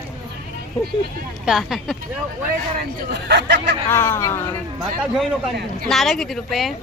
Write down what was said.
का? हा. माका घेऊ नका. नारळ किती रुपये?